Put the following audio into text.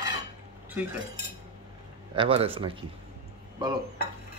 ঠিক আছে। এভারেজ নাকি? ভালো।